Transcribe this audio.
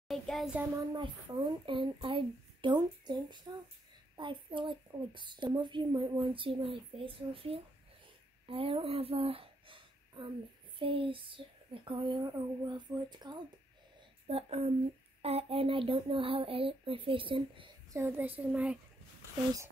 Hey guys, I'm on my phone and I don't think so. But I feel like some of you might want to see my face reveal. I don't have a face recorder or whatever it's called. But I don't know how to edit my face in. So this is my face.